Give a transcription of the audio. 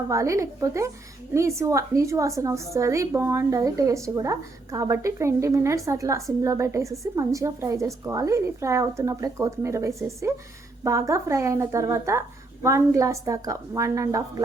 అవ్వాలి, లేకపోతే నీచు వాసన వస్తుంది, బాగుండదు టేస్ట్ కూడా. కాబట్టి 20 మినిట్స్ అట్లా సిమ్లో పెట్టేసేసి మంచిగా ఫ్రై చేసుకోవాలి. ఇది ఫ్రై అవుతున్నప్పుడే కొత్తిమీర వేసేసి బాగా ఫ్రై అయిన తర్వాత 1 గ్లాస్ దాకా, 1.5 గ్లాస్.